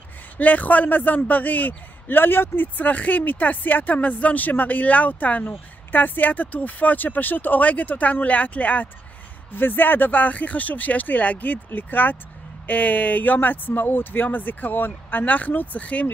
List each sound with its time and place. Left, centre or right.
0.4 s a man's voice: left
9.5 s a man's voice: left